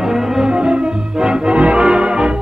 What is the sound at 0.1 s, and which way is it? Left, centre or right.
Brass instrument, centre.